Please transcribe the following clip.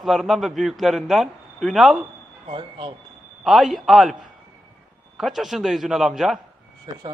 Ve büyüklerinden Ünal Ay Alp. Ay Alp. Kaç yaşındayız Ünal amca? 80.